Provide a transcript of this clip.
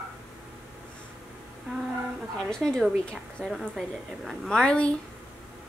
Okay, I'm just going to do a recap because I don't know if I did everyone. Marley.